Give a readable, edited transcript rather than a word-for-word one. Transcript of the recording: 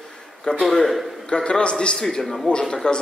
Который как раз действительно может оказаться.